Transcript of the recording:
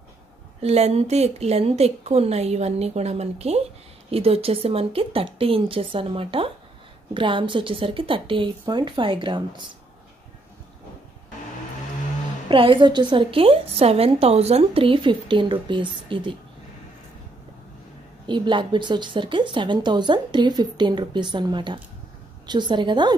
Length ఎక్కువ ఉన్నాయి ఇవన్నీ కూడా మనకి. ఇది వచ్చేసి మనకి 30 ఇంచెస్ అనమాట. గ్రామ్స్ వచ్చేసరికి 38.5 గ్రామ్స్. ప్రైస్ వచ్చేసరికి 7,315 రూపీస్. ఇది ఈ బ్లాక్ బీడ్స్ వచ్చేసరికి 7,315 రూపీస్ అనమాట. చూసారు కదా.